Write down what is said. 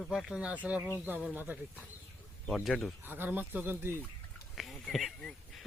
পাটটা না আসলা পর্যন্ত আমার মাথা ঠিক থাকে। বরজাটুর আগার মাত্র কিন্তু।